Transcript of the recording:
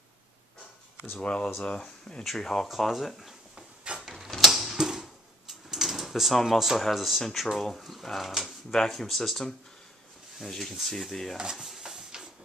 as well as a entry hall closet. This home also has a central vacuum system. As you can see, the